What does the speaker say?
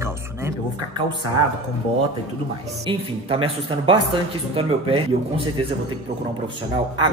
Calço, né? Eu vou ficar calçado, com bota e tudo mais. Enfim, tá me assustando bastante isso tá no meu pé. E eu com certeza vou ter que procurar um profissional.